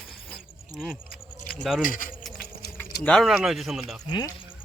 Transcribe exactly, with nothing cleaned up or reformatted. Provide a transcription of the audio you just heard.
হুম, দারুণ দারুণ রান্না হয়েছে সোমনাথ দা। হুম।